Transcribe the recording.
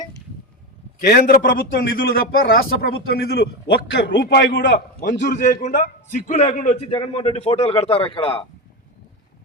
కేంద్ర ప్రభుత్వం నిధులు తప్ప రాష్ట్ర ప్రభుత్వం నిధులు ఒక్క రూపాయి కూడా మంజూరు చేయకుండా సిగ్గు లేకుండా వచ్చి జగన్మోహన్ రెడ్డి ఫోటోలు కడతారు ఇక్కడ.